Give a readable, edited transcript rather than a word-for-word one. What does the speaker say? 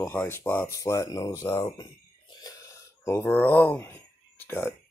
High spots, flatten those out. Overall, it's got